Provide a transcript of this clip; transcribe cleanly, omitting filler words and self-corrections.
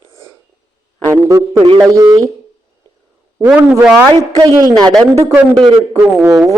அன்பு பிள்ளையே, உன் வாழ்க்கையில் நடந்து கொண்டிருக்கும்.